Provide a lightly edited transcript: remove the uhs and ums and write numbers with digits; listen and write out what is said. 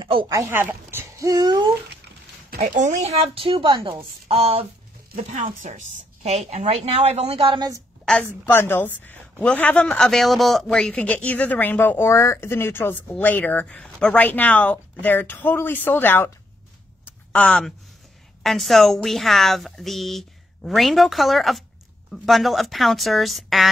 Oh, I have two. I only have two bundles of the Pouncers. Okay, and right now I've only got them as bundles. We'll have them available where you can get either the rainbow or the neutrals later. But right now they're totally sold out. And so we have the rainbow color of bundle of Pouncers.